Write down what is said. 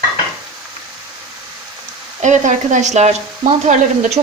Evet arkadaşlar, mantarlarım da çok